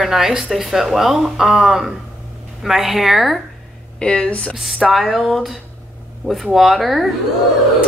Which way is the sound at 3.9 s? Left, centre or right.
Centre.